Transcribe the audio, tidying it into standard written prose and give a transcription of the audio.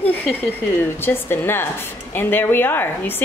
Just enough. And there we are, you see?